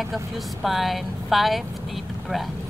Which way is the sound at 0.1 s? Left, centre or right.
Centre.